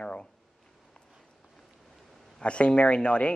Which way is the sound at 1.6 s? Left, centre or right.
Centre.